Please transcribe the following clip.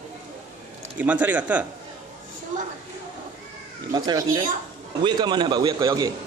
이 만타리 같다. 이 만타리 같은데? 위에 거만 해봐. 위에 거 여기.